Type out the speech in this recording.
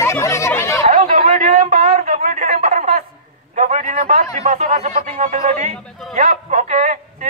Ayo, nggak boleh dilempar, nggak boleh dilempar, Mas. Nggak boleh dilempar, dimasukkan seperti ngambil tadi. Yap, oke.